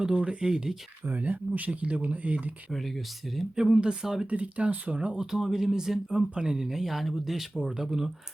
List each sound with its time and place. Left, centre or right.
0.0 s speech: right
1.0 s speech: right
3.5 s speech: centre
4.3 s speech: right
5.1 s speech: centre
6.6 s speech: centre
7.6 s speech: centre